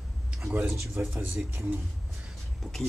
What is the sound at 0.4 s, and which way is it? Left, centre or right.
Speech, right.